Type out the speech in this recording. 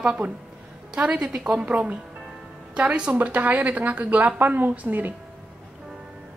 Apapun. Cari titik kompromi. Cari sumber cahaya di tengah kegelapanmu sendiri.